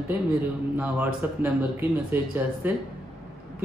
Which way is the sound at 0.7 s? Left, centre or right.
Centre.